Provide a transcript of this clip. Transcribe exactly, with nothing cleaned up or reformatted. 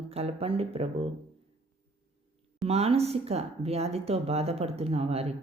కలపండి ప్రభు. మానసిక వ్యాధితో బాధపడుతున్న వారి.